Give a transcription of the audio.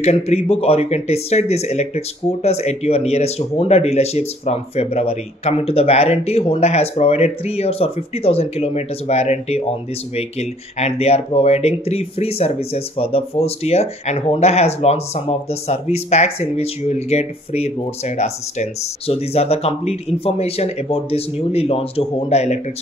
You can pre-book or you can test ride these electric scooters at your nearest Honda dealerships from February. Coming to the warranty, Honda has provided 3 years or 50,000 kilometers warranty on this vehicle, and they are providing 3 free services for the first year. And Honda has launched some of the service packs in which you will get free roadside assistance. So these are the complete information about this newly launched Honda electric